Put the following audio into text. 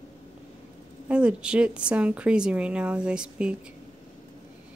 I legit sound crazy right now as I speak.